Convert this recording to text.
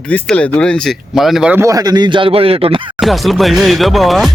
తీస్తలే దూరం నుంచి, మళ్ళీ పడబోవాలంటే నేను జారిపడేటట్టున్నా. అసలు భయం ఏదో బావా.